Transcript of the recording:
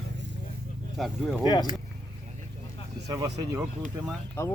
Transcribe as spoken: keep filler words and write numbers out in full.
Так, дує голову. Це Василь його крутиме.